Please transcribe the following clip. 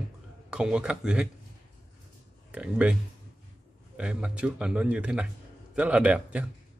Không có khắc gì hết. Cạnh bên. Đấy, mặt trước là nó như thế này, rất là đẹp nhé.